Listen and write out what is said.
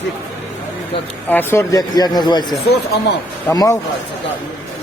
А сорт як називається? Сорт Амал. Амал? Так.